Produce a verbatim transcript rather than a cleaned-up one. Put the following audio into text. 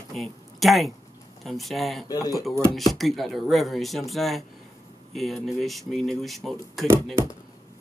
And gang. You know what I'm saying? I put the word in the street like the reverend, you see what I'm saying? Yeah, nigga, it's me, nigga. We smoke the cookie, nigga.